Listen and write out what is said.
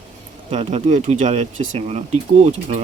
ဒါသူ့ရဲ့ထူးခြားတဲ့ဖြစ်စဉ်ပေါ့နော်။ဒီ9ကိုကျွန်တော်